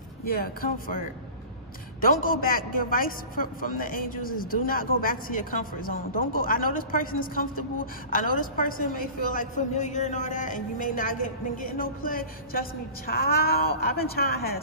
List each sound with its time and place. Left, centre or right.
0.2 s a man's voice: left